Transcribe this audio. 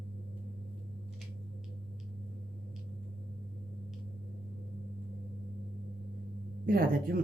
Bir adet yumurta.